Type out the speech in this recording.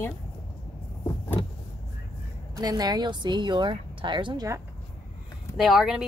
And then there you'll see your tires and jack. They are going to be